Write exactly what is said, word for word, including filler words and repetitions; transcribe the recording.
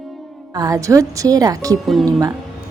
আজ হচ্ছে রাখি পূর্ণিমা।